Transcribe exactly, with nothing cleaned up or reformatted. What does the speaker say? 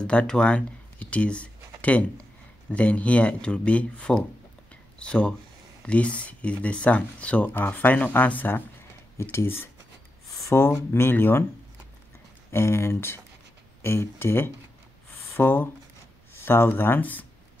That one, it is ten. Then here it will be four. So this is the sum. So our final answer, it is four million and eighty-four thousand.